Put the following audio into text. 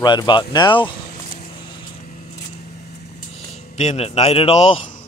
Right about now, being at night at all.